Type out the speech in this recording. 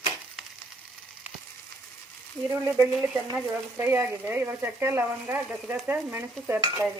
ಈರುಳ್ಳಿ ಬೆಳ್ಳುಳ್ಳಿ ಚೆನ್ನಾಗಿ ಇವಾಗ ಫ್ರೈ ಆಗಿದೆ. ಇವಾಗ ಚಕ್ಕೆ, ಲವಂಗ, ಗಸಗಸೆ, ಮೆಣಸು ಸೇರಿಸ್ತಾ ಇದ್ದೀನಿ.